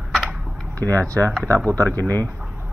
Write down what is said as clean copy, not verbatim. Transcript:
Gini aja, kita putar gini.